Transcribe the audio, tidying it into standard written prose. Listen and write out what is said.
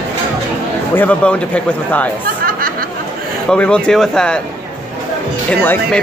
We have a bone to pick with Matthias. But we will deal with that in like maybe.